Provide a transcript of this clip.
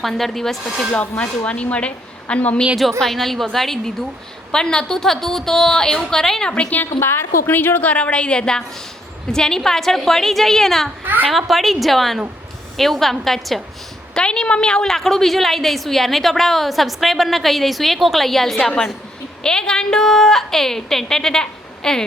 15 દિવસ પછી બ્લોગમાં જોવા નહીં મળે. અને મમ્મીએ જો ફાઇનલી વગાડી જ દીધું, પણ નહોતું થતું તો એવું કરાય ને, આપણે ક્યાંક બહાર કોકની જોડ કરાવડાવી દેતા. જેની પાછળ પડી જઈએ ને એમાં પડી જ જવાનું, એવું કામકાજ છે. કંઈ નહીં મમ્મી, આવું લાકડું બીજું લાવી દઈશું યાર, નહીં તો આપણા સબસ્ક્રાઈબરને કહી દઈશું, એ કોક લઈ આવશે આપણને. એ ગાંડુ, એ ટે ટે ટે એ.